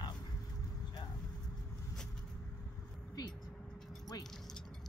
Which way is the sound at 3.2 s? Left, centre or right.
Left.